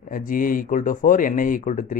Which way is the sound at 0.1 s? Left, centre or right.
Left.